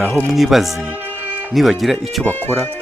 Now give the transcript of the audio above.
Aho mwibaze nibagira icyo bakora.